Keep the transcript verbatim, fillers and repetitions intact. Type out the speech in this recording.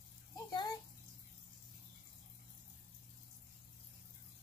Hey, guy.